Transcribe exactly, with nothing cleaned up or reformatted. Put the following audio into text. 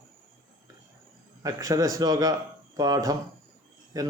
അക്ഷരശ്ലോക പാഠം.